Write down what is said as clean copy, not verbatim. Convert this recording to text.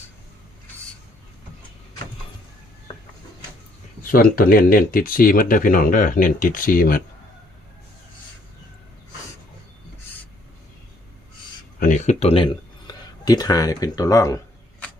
ส่วนตัวเน้นเน้นติด4หมดเด้อพี่น้องเด้อเน้นติด4หมด อันนี้คือตัวเน้น ติด5เนี่ยเป็นตัวร่อง